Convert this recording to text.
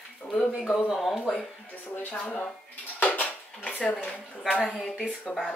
A little bit goes a long way, just to let y'all know. I'm telling you, because I done had this for about